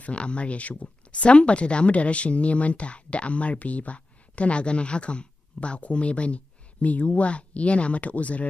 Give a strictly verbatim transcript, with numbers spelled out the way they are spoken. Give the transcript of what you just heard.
Ammar ya shigo. Sam bata damu da rashin neman ta da Ammar bai yi ba, tana ganin hakan ba komai bane, mai yiwuwa yana mata uzurin.